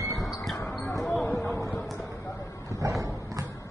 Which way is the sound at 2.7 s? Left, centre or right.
Right.